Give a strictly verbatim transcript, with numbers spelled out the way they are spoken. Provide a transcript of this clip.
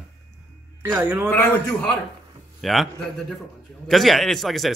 Yeah, you know what? But I would do hotter. Yeah? The, the different ones, you know. Because, yeah, it's like I said,